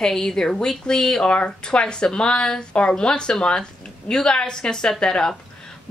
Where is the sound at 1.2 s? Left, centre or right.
Left.